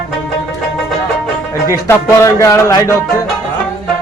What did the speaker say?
Disturb করেন, light হচ্ছে।